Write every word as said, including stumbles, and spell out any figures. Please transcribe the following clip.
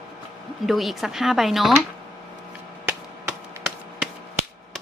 ดูอีกสักห้าใบเนาะ